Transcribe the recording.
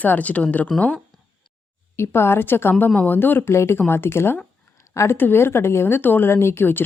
அரைச்சிட்டு வந்திருக்கணும். இப்போ அரைச்ச கம்ப மாவை வந்து ஒரு பிளேட்டுக்கு மாற்றிக்கலாம். அடுத்து வேர்க்கடலையை வந்து தோலெல்லாம் நீக்கி வச்சு.